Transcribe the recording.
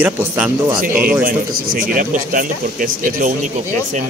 Apostando a todo esto que seguir apostando porque es lo único que es.